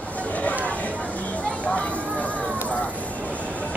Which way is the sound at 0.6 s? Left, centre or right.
Left.